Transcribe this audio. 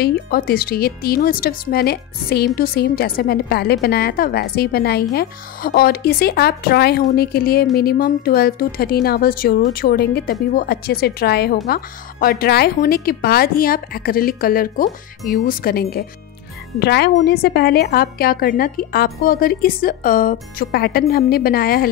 और तीसरी, ये तीनों स्टेप्स मैंने same to same जैसे मैंने पहले बनाया था वैसे ही बनाई है। और इसे आप ड्राई होने के लिए minimum 12 to 13 hours ज़रूर छोड़ेंगे, तभी वो अच्छे से ड्राई होगा। और ड्राई होने के बाद ही आप एक्रेलिक कलर को यूज़ करेंगे। ड्राई होने से पहले आप क्या करना कि आपको अगर इस जो पैटर्न हमने बनाया है।